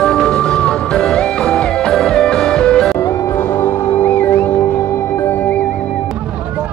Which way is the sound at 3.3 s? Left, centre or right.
Left.